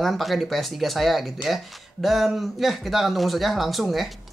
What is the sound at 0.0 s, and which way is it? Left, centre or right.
Speech, centre.